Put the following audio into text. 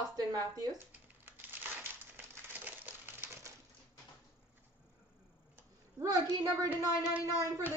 Auston Matthews. Rookie number to 999 for the